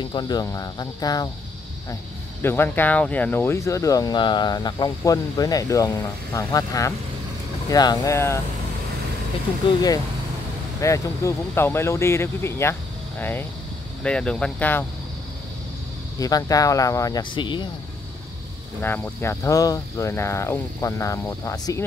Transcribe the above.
Con đường Văn Cao. Đường Văn Cao thì là nối giữa đường Lạc Long Quân với lại đường Hoàng Hoa Thám. Thì là cái chung cư kia, đây là chung cư Vũng Tàu Melody đấy quý vị nhá. Đấy, đây là đường Văn Cao. Thì Văn Cao là nhạc sĩ, là một nhà thơ, rồi là ông còn là một họa sĩ nữa.